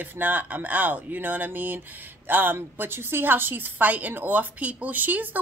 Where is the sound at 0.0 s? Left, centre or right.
Right.